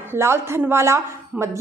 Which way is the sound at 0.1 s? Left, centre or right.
Right.